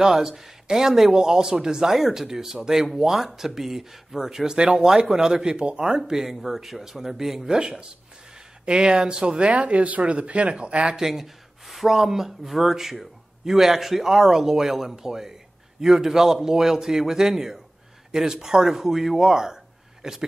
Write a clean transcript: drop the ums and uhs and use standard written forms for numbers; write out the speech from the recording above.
Does, and they will also desire to do so. They want to be virtuous. They don't like when other people aren't being virtuous, when they're being vicious. And so that is sort of the pinnacle, acting from virtue. You actually are a loyal employee. You have developed loyalty within you. It is part of who you are. It's